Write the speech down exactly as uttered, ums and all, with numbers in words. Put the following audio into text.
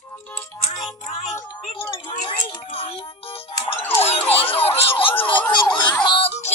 I'm Riley. This is my race car. Hurry, hurry, let's go quickly. Call.